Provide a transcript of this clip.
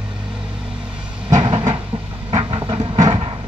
(no speech)